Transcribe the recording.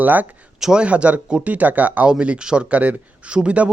লাখ 6,000 কোটি টাকা আওয়ামী লীগ সরকারের সুবিধাভোগী।